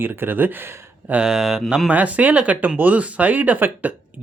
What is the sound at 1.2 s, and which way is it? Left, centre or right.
Speech, centre.